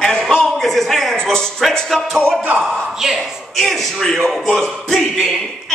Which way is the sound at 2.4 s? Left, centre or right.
Right.